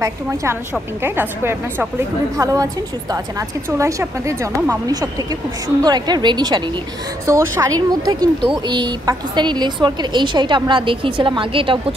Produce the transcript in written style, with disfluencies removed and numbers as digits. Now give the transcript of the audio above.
Back to my channel Shopping Guide. আশা করি আপনারা সকলেই খুবই ভালো আছেন, সুস্থ আছেন। আজকে চলে আসি আপনাদের জন্য মামুনি শপ থেকে খুব সুন্দর একটা রেডি শাড়ি নিয়ে। সো শাড়ির মধ্যে কিন্তু এই পাকিস্তানি লেস ওয়ার্কের এই শাড়িটা আমরা দেখিয়েছিলাম আগে, এটা।